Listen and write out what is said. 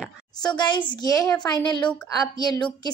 So guys, ये है final look. आप ये लुक किस